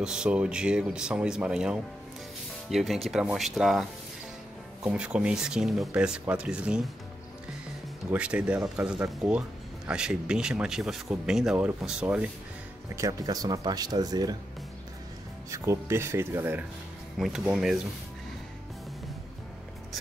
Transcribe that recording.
Eu sou o Diego de São Luís, Maranhão, e eu vim aqui para mostrar como ficou minha skin no meu PS4 Slim. Gostei dela por causa da cor, achei bem chamativa, ficou bem da hora o console. Aqui a aplicação na parte traseira, ficou perfeito, galera, muito bom mesmo.